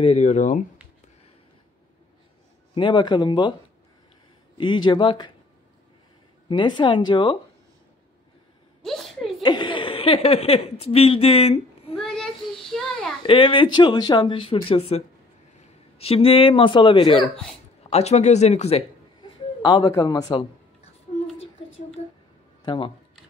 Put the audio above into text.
Veriyorum. Ne bakalım bu? İyice bak. Ne sence o? Diş fırçası. Evet, bildin. Böyle şişiyor ya. Evet, çalışan diş fırçası. Şimdi masala veriyorum. Açma gözlerini Kuzey. Al bakalım masalım. Kafam azıcık açıldı. Tamam.